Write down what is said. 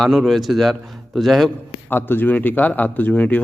গানও রয়েছে যার। তো যাই হোক, আত্মজীবনীটি কার? আত্মজীবনীটি।